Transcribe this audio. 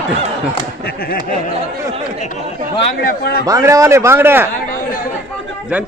बांगड्यावाले, बांगड्या.